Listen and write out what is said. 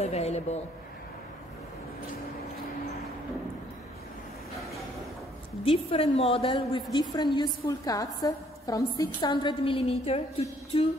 Available. Different model with different useful cuts from 600 mm to 2